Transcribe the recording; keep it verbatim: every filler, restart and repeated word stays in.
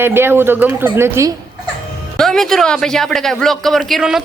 બેહવું તો ગમતું જ નથી. તો મિત્રો, આ પછી આપણે કાંઈ બ્લોગ કવર કર્યો નતો.